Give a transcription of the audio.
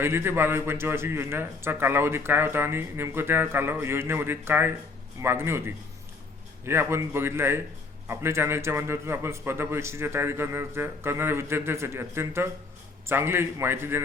पहिली ते 12वी पंचवार्षिक योजनेचा कालावधी काय होता आणि नेमकं त्या योजनेमध्ये काय मागणी होती हे आपण बघितले आहे. आपल्या चॅनलच्या माध्यमातून आपण स्पर्धा परीक्षेची तयारी करणाऱ्या विद्यार्थ्यांसाठी अत्यंत चांगली माहिती देण्याचा.